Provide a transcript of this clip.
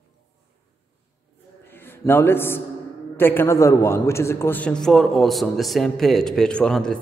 Now let's take another one, which is a question 4 also on the same page, page 400.